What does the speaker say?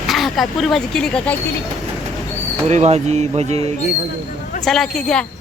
काय पुरी भाजी केली का काय केली? पुरी भाजी, भजे घे भजे. चला की घ्या.